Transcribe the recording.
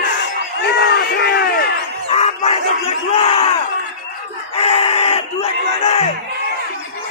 Apa itu dua-dua? Dua-dua nih.